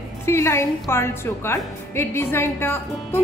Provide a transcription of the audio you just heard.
3 line pearl choker. এর ডিজাইনটা অত্যন্ত